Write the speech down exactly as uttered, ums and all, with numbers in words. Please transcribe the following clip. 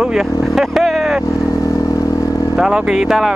Rubia. Está loquita la